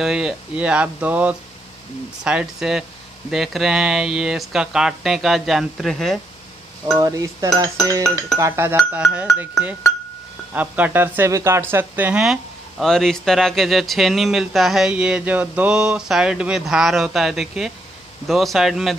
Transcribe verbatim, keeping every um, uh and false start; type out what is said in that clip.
ये, ये आप दो साइड से देख रहे हैं, ये इसका काटने का यंत्र है और इस तरह से काटा जाता है। देखिए आप कटर से भी काट सकते हैं। और इस तरह के जो छेनी मिलता है, ये जो दो साइड में धार होता है, देखिए दो साइड में।